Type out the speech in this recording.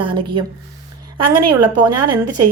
ജാനകിയും. അങ്ങനെയുള്ളപ്പോൾ ഞാൻ എന്ത്